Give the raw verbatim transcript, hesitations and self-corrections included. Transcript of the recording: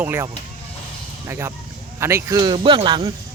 ลงแล้วผม นะครับ อันนี้คือเบื้องหลัง